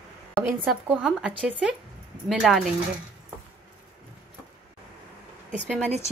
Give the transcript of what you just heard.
अब इन सबको हम अच्छे से मिला लेंगे। इसमें मैंने